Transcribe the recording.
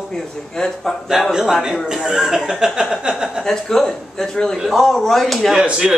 Music. That was Dylan, popular back in the day. That's good. That's really good. All righty now. Yeah, see,